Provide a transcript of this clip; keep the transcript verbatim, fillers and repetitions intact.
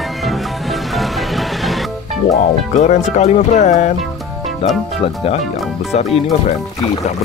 Wow, keren sekali my friend. Dan selanjutnya yang besar ini my friend, kita